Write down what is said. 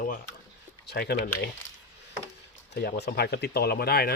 ว่า ใช้ขนาดไหน ถ้าอยากมาสัมผัสก็ติดต่อเรามาได้นะ